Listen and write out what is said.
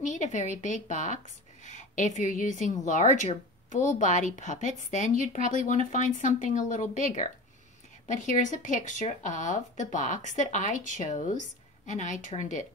Need a very big box. If you're using larger full body puppets, then you'd probably want to find something a little bigger. But here's a picture of the box that I chose, and I turned it